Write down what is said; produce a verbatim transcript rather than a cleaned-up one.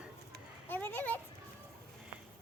Evet evet.